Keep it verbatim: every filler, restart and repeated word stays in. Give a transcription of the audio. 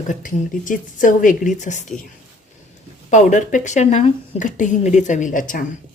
घट्ट हिंगडीची चव वेगळीच असते. पावडरपेक्षा ना घट्ट हिंगडी चवीला छान.